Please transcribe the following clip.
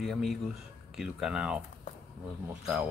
E amigos aqui do canal, vou mostrar o